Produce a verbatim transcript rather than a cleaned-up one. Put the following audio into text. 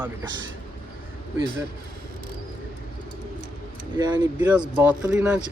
Olabilir. Bu yüzden yani biraz batıl inanç.